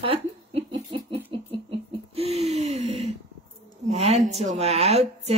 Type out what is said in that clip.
هانتوما عاوتاني.